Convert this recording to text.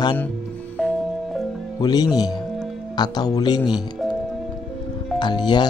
Wulingi atau Wulingi alias.